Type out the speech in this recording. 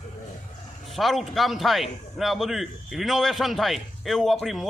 સારું કામ થાય ને આ બધું રિનોવેશન થાય એવું આપણી.